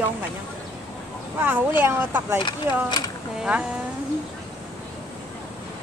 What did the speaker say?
咁樣。哇，好靚喎，揼荔枝喎。係啊。